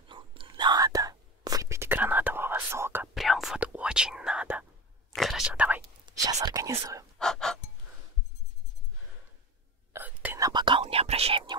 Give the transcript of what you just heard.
Ну, надо выпить гранатового сока. Прям вот очень надо. Хорошо, давай, сейчас организую. Ты на бокал не обращай внимания.